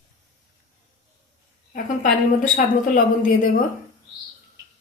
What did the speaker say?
এখন পানির মধ্যে স্বাদ মতো লবণ দিয়ে দেব।